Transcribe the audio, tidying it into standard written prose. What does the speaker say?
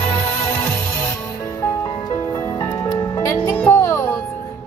엔딩 포즈.